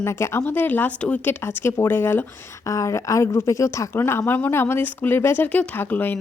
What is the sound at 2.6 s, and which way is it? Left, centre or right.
A woman's voice, left.